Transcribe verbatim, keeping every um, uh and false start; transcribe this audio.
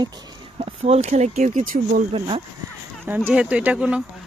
ফল খেলে কেউ কিছু বলবে না, কারণ যেহেতু এটা কোনো।